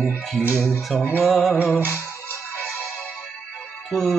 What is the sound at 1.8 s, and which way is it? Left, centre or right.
Music, left.